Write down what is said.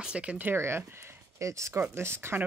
Plastic interior. It's got this kind